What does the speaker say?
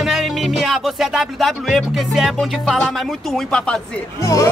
Não é MMA, você é WWE, porque você é bom de falar, mas muito ruim pra fazer.